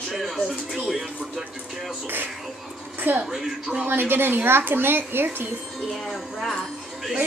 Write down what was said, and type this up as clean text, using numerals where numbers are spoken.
Those teeth. Unprotected castle now. Don't want to get any rock in your teeth. Yeah, rock.